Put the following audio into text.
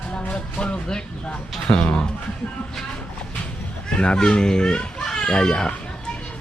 Alam mo, Colbert ba? Oo. Sinabi ni Yaya,